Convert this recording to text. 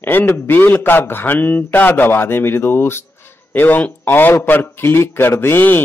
And bell का घंटा दबा दें मेरे दोस्त, एवं ऑल पर क्लिक कर दें।